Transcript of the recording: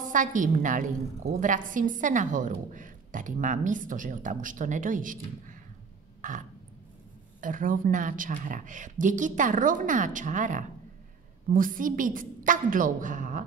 Sadím na linku, vracím se nahoru. Tady mám místo, že jo, tam už to nedojíždím. A rovná čára. Děti, ta rovná čára musí být tak dlouhá,